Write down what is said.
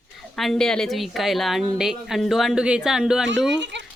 अंडे आलेत विकायला. अंडे, अंडू अंडू घ्यायचा, अंडू अंडू.